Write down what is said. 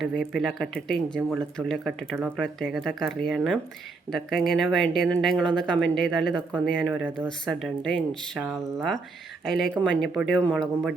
കറിവേപ്പിലൊക്കെ ഇട്ടിട്ട് ഇഞ്ചും വെളുത്തുള്ളിയൊക്കെ ഇട്ടിട്ടുള്ള പ്രത്യേകത കറിയാണ്. ഇതൊക്കെ ഇങ്ങനെ വേണ്ടിയെന്നുണ്ടെങ്കിൽ നിങ്ങളൊന്ന് കമൻറ്റ് ചെയ്താൽ ഇതൊക്കെ ഒന്ന് ഞാൻ ഓരോ ദിവസം ഇടുന്നുണ്ട് ഇൻഷാ അല്ലാ. അതിലേക്ക് മഞ്ഞൾപ്പൊടിയും മുളകും പൊടിയും.